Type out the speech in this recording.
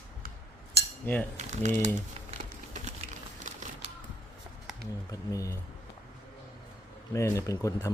เนี่ยมี ผัดหมี่ แม่เนี่ยเป็นคนทำ